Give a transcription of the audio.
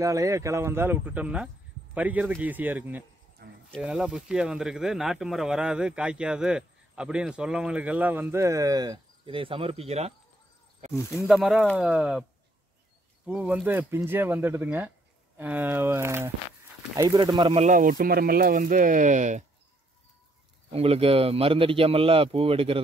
காலையே கிளை வந்தாலும் விட்டுட்டோம்னா பறிக்கிறதுக்கு ஈஸியாக இருக்குங்க. இது நல்லா புஷ்டியாக வந்திருக்குது. நாட்டு மரம் வராது, காய்க்காது அப்படின்னு சொல்லவங்களுக்கெல்லாம் வந்து இதை சமர்ப்பிக்கிறேன். இந்த மரம் பூ வந்து பிஞ்சே வந்துடுதுங்க. ஹைபிரிட் மரமெல்லாம் ஒட்டு மரமெல்லாம் வந்து உங்களுக்கு மருந்தடிக்காமெல்லாம் பூ எடுக்கிறது.